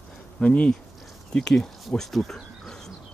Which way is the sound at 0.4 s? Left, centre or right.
Left.